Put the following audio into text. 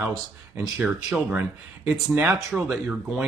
House and share children, it's natural that you're going